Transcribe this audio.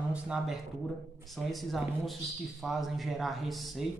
Anúncios na abertura, são esses anúncios que fazem gerar receita.